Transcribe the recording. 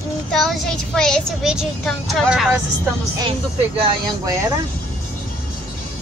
Então, gente, foi esse o vídeo. Então, tchau, tchau. Agora nós estamos indo pegar a Anhanguera.